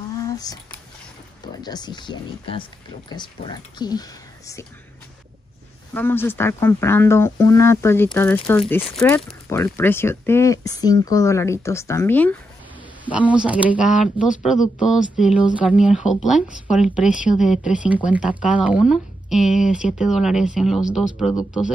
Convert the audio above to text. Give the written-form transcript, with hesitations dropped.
Más toallas higiénicas, que creo que es por aquí. Sí. Vamos a estar comprando una toallita de estos Discret por el precio de 5 dolaritos también. Vamos a agregar dos productos de los Garnier Whole Blanks por el precio de $3.50 cada uno. 7 dólares en los dos productos.